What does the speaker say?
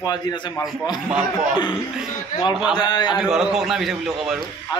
যি আছে মালপোৱা। মালপোৱা। মালপোৱা যায়। আমি ঘৰত পকনা পিঠা বুলি ক'ব পাৰোঁ।